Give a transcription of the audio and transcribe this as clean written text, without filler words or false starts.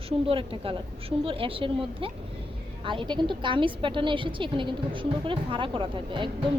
সুন্দর একটা কালার, খুব সুন্দর অ্যাশের মধ্যে। আর এটা কিন্তু কামিজ প্যাটার্নে এসেছে, এখানে কিন্তু খুব সুন্দর করে ফাড়া করা থাকবে, একদম।